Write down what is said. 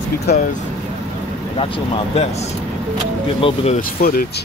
Because I got you on my vest. Get a little bit of this footage.